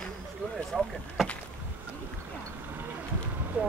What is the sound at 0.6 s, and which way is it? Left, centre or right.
Vehicle, centre.